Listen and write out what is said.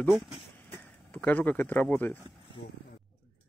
Иду, покажу, как это работает.